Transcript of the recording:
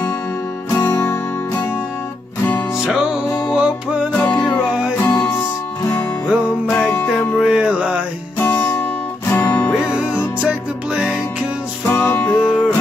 So open up your eyes, we'll make them realize. We'll take the blinkers from their